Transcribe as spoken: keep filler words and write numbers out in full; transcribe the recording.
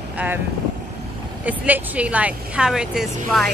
Um, it's literally like Harrods is right.